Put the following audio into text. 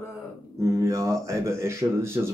Ja, Eibe Esche, dat es jo su.